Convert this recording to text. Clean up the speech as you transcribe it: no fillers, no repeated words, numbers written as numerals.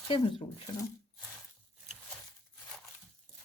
Чим зручно.